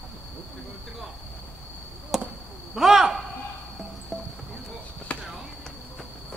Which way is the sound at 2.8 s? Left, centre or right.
Centre.